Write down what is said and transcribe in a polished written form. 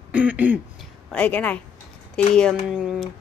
Đây cái này thì.